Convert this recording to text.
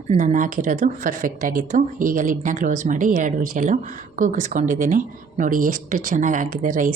ನಾನು ಹಾಕಿರೋದು ಪರ್ಫೆಕ್ಟಾಗಿತ್ತು. ಈಗ ಲಿಡ್ನ ಕ್ಲೋಸ್ ಮಾಡಿ 2 ವಿಷಲು ಕೂಗಿಸ್ಕೊಂಡಿದ್ದೀನಿ. ನೋಡಿ ಎಷ್ಟು ಚೆನ್ನಾಗಾಗಿದೆ ರೈಸ್.